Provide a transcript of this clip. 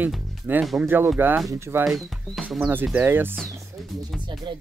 Né? Vamos dialogar, a gente vai somando as ideias. Isso aí, a gente se agrega.